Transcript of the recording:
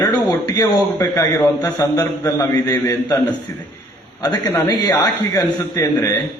ಎರಡು ಒಟ್ಟಿಗೆ ಹೋಗಬೇಕಾಗಿರುವಂತ ಸಂದರ್ಭದಲ್ಲಿ ನಾವಿದ್ದೇವೆ ಅಂತ ಅನ್ನಿಸ್ತಿದೆ. ಅದಕ್ಕೆ ನನಗೆ ಯಾಕೆ ಹೀಗೆ ಅನಿಸುತ್ತೆ ಅಂದ್ರೆ,